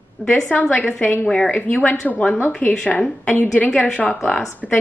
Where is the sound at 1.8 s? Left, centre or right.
Left.